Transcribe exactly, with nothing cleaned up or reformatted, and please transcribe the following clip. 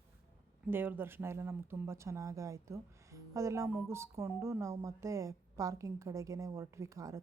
ದೇವ್ರ ದರ್ಶನ ಎಲ್ಲ ನಮ್ಗೆ ತುಂಬ ಚೆನ್ನಾಗಾಯಿತು. ಅದೆಲ್ಲ ಮುಗಿಸ್ಕೊಂಡು ನಾವು ಮತ್ತೆ ಪಾರ್ಕಿಂಗ್ ಕಡೆಗೇ ಹೊರಟ್ವಿ ಕಾರ್.